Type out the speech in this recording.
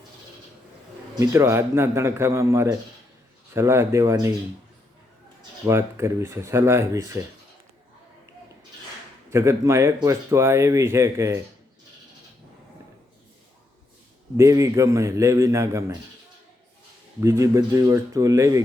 મિત્રો, આજના તણખામાં મારે સલાહ દેવાની વાત કરવી છે. સલાહ વિશે. જગતમાં એક વસ્તુ આ એવી છે કે દેવી ગમે, લેવી ના ગમે. બીજી બધી વસ્તુઓ લેવી.